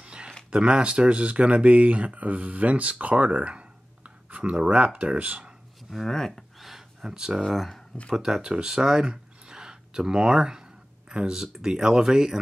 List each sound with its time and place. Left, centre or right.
0.0 s a sound: right
0.5 s speech: right
6.0 s speech: centre
6.6 s gasp: centre
7.1 s speech: centre
7.4 s speech: centre
8.2 s speech: centre